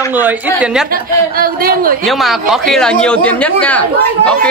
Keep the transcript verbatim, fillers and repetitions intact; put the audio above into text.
Người ít tiền nhất. Nhưng mà có khi là nhiều tiền nhất nha. Có khi.